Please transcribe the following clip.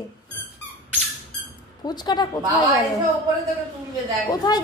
ফুচকাটা কোথায় গেল? কোথায়?